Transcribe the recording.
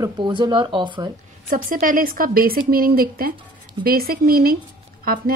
Proposal और offer. सबसे पहले इसका बेसिक मीनिंग देखते हैं। बेसिक मीनिंग आपने